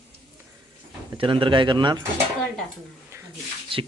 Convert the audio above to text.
त्याच्यानंतर काय करणार? चिकन टाकणार आधी.